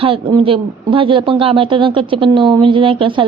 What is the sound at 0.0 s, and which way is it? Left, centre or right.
A woman's voice, right.